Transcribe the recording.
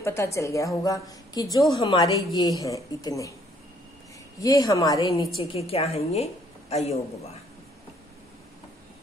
पता चल गया होगा कि जो हमारे ये हैं इतने, ये हमारे नीचे के क्या हैं, ये अयोगवाह।